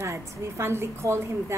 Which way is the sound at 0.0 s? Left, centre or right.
Right.